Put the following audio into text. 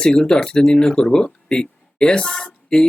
Equal to R theta নির্ণয় করব। এই এস এই।